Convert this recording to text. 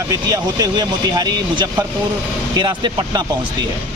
बेतिया होते हुए मोतिहारी, मुजफ्फरपुर के रास्ते पटना पहुंचती है।